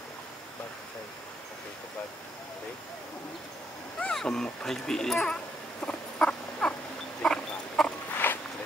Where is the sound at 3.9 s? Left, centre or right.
Centre.